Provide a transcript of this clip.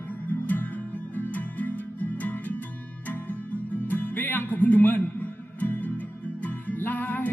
बे आंखौ बुंदोंमोन।